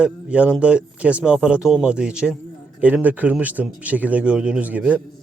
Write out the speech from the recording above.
Yanında kesme aparatı olmadığı için elimde kırmıştım şekilde gördüğünüz gibi.